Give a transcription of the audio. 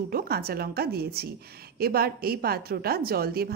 দুটো কাঁচা লঙ্কা দিয়েছি। এবার এই পাত্রটা জল দিয়ে